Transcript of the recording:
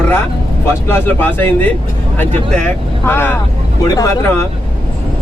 First class లో pass అయింది అని చెప్తే మన కొడుకు మాత్రం.